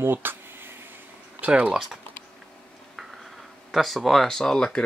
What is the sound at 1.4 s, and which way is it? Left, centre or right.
Speech, right.